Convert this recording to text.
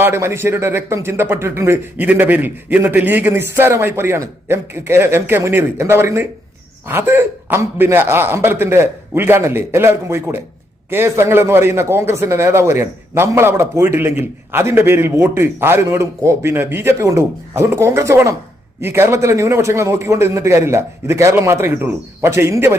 മനുഷ്യരുടെ രക്തം ചിന്തപ്പെട്ടിട്ടുണ്ട് ഇതിന്റെ പേരിൽ. എന്നിട്ട് ലീഗ് നിസ്സാരമായി പറയാണ്. MK Muneer എന്താ പറയുന്നത്? അത് പിന്നെ അമ്പലത്തിന്റെ ഉദ്ഘാടനല്ലേ, എല്ലാവർക്കും പോയിക്കൂടെ? KS തങ്ങൾ എന്ന് പറയുന്ന കോൺഗ്രസിന്റെ നേതാവ് പറയാണ്, നമ്മൾ അവിടെ പോയിട്ടില്ലെങ്കിൽ അതിന്റെ പേരിൽ വോട്ട് ആര് നേടും? പിന്നെ BJP കൊണ്ടുപോകും. അതുകൊണ്ട് കോൺഗ്രസ് വേണം. ഈ കേരളത്തിലെ ന്യൂനപക്ഷങ്ങളെ നോക്കിക്കൊണ്ട് നിന്നിട്ട് കാര്യമില്ല. ഇത് കേരളം മാത്രമേ കിട്ടുള്ളൂ. പക്ഷേ ഇന്ത്യ.